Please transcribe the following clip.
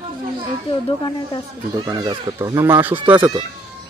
এই তো দোকানের কাজ। দোকানে কাজ করতে। আপনার মা সুস্থ আছে তো?